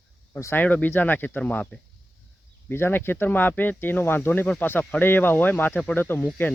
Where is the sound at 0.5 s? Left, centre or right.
Left.